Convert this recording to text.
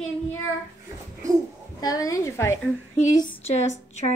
Came here to have a ninja fight. He's just trying.